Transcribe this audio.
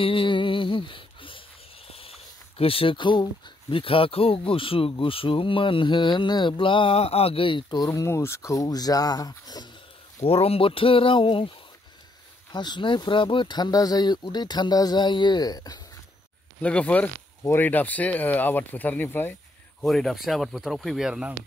गोसोखौ बिखाखौ गुसु गुसु मोनहोनोब्ला आगै तरमुसखौ जा। गरम बोथोराव हासुनायफ्राबो थान्दा जायो, उदै थान्दा जायो। लोगोफोर, हरै दाबसे आबाद फोथारनिफ्राय हरै दाबसे आबाद फोथाराव फैबाय आरोना आं।